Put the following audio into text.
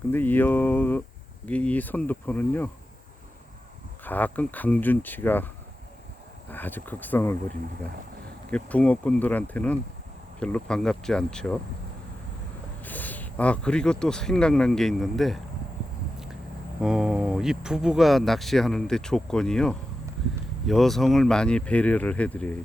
근데 여기 이 선두포는요, 가끔 강준치가 아주 극성을 부립니다. 붕어꾼들한테는 별로 반갑지 않죠. 아, 그리고 또 생각난 게 있는데, 이 부부가 낚시하는데 조건이요, 여성을 많이 배려를 해드려야.